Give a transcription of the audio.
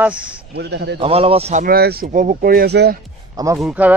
আমাৰ লগত ছানৰাইজ উপভোগ কৰি আছে আমাৰ গোৰ্খা।